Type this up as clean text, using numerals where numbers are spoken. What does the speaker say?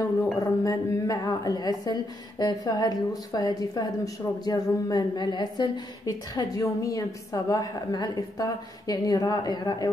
الرمان مع العسل. فهاد الوصفة هذه، فهاد المشروب ديال الرمان مع العسل يتخذ يوميا في الصباح مع الإفطار، يعني رائع رائع.